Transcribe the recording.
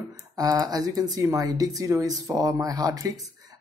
As you can see, my disk 0 is for my hard disk.